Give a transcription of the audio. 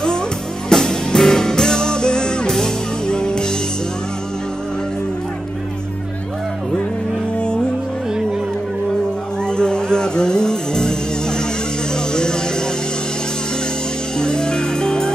Never been on the wrong side. Oh, that woman.